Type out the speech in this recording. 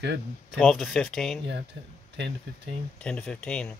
Good. 12 to 15? Yeah, 10 to 15. 10 to 15.